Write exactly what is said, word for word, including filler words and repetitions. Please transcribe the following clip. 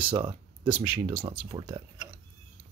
Uh, this machine does not support that.